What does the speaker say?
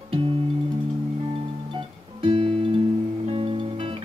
(no speech)